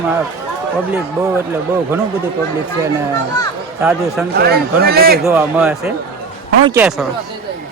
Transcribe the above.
Public બહુ એટલે બહુ ઘણું બધું પબ્લિક છે અને સાધુ સંતો ઘણું બધું જોવા મળે છે. શું કહેશો?